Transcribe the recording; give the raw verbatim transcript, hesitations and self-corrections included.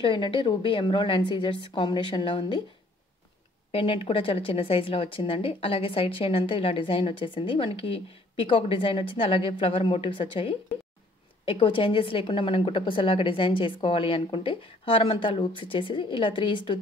ఏంటంటే ruby, emerald and scissors కాంబినేషన్లో ఉంది. పెండెంట్ కూడా చాలా చిన్న సైజులో వచ్చిందండి. అలాగే సైడ్ చైన్ అంతా ఇలా డిజైన్ వచ్చేసింది. మనకి పీకాక్ డిజైన్ వచ్చింది, అలాగే ఫ్లవర్ మోటివ్స్ వచ్చాయి. ఎక్కువ చేంజెస్ లేకుండా మనం గుట్టపూసలాగా డిజైన్ చేసుకోవాలి అనుకుంటే హారం అంతా లూప్స్ ఇచ్చేసి ఇలా three is to.